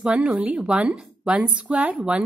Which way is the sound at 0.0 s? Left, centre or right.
Centre.